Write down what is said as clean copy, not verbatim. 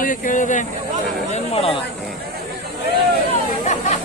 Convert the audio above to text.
ಕೇಳಿದೆ, ಏನ್ ಮಾಡೋಣ?